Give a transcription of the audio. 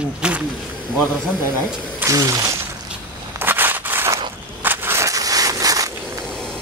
गर्दो रहेछ नि त है भाइ।